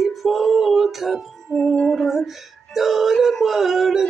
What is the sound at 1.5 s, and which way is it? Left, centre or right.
Music, centre.